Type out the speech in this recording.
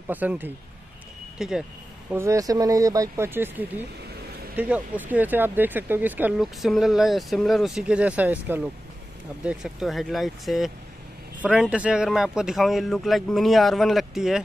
पसंद थी, ठीक है, उस वजह से मैंने ये बाइक परचेज़ की थी, ठीक है। उसकी वजह से आप देख सकते हो कि इसका लुक सिमिलर उसी के जैसा है इसका लुक। आप देख सकते हो हेडलाइट से, फ्रंट से अगर मैं आपको दिखाऊं, ये look like mini R1 लगती है।